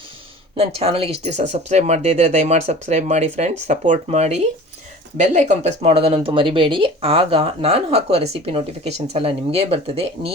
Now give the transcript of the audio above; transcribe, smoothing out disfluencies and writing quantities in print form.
ನನ್ನ ಚಾನಲ್ಗೆ ಇಷ್ಟು ದಿವಸ ಸಬ್ಸ್ಕ್ರೈಬ್ ಮಾಡದೇ ಇದ್ದರೆ ದಯಮಾಡಿ ಸಬ್ಸ್ಕ್ರೈಬ್ ಮಾಡಿ ಫ್ರೆಂಡ್ಸ್, ಸಪೋರ್ಟ್ ಮಾಡಿ. Bell icon press ಮಾಡೋದನ್ನಂತೂ ಮರಿಬೇಡಿ. ಆಗ ನಾನು ಹಾಕುವ ರೆಸಿಪಿ ನೋಟಿಫಿಕೇಷನ್ಸ್ ಎಲ್ಲ ನಿಮಗೇ ಬರ್ತದೆ.